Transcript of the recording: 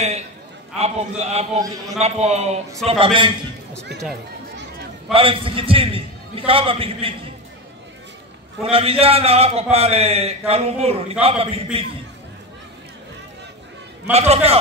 Hapo unapotoka benki hospitali pale msikitini, nikawapa pikipiki. Kuna vijana wako pale Kalumburu, nikawapa pikipiki. Matokeo.